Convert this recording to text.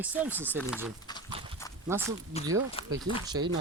İster misin Selin'ciğim? Nasıl gidiyor peki şey?